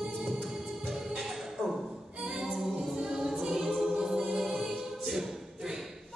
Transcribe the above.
2, 3.